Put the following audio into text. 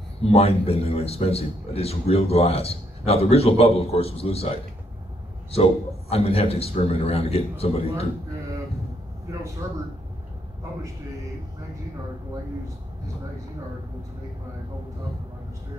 Mind-bendingly expensive, but it's real glass. Now, the original bubble, of course, was lucite. So I'm going to have to experiment around and get somebody to... Mark, you know, Starbird published a magazine article. I used his magazine article to make my bubble top for my Mysterio.